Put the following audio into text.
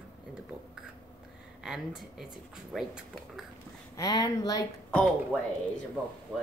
in the book. And it's a great book. And like always, a book.